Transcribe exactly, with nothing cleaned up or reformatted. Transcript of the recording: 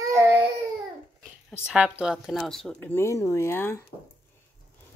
Asxaabta, waa kana, waa soo dhameynoyaa.